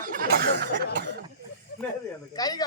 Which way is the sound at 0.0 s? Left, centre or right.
Right.